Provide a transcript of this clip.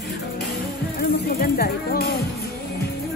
Ano mas maganda ito?